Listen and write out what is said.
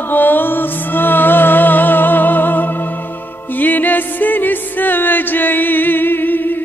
Olsa yine seni seveceğim.